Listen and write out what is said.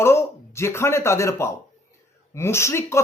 যেখানে তাদের পাও। মুশরিক।